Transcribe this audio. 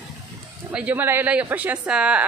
Medyo malayo-layo pa siya sa